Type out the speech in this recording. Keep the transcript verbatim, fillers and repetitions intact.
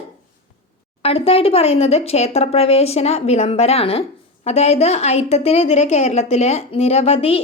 അടുത്തായിട്ട് പറയുന്നത് ക്ഷേത്രപ്രവേശന വിളംബരമാണ്. അതായത് അയിത്തത്തിനെതിരെ കേരളത്തിൽ നിരവധി.